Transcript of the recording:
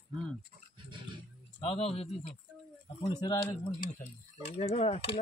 ଥାଉ, ଥାଉ, ସେତିକି ଥାଉ। ଆଉ ପୁଣି ସେରା ହେଲେ ପୁଣି କେମିତି ଖାଇବେ? ଆସିଲା।